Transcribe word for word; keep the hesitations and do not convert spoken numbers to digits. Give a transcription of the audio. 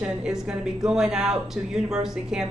Is gonna be going out to university campuses.